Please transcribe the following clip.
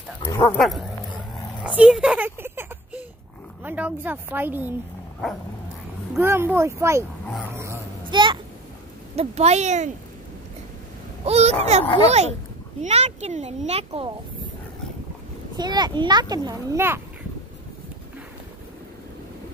See that? My dogs are fighting. Girl and boy fight. See that? The biting. Oh, look at that boy knocking the neck off. See that? Knocking the neck.